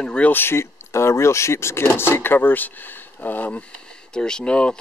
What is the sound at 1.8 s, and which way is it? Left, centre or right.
Speech, left.